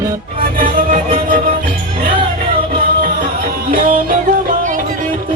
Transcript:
Dnyanoba.